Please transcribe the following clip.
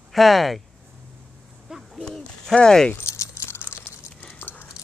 Hey. Hey.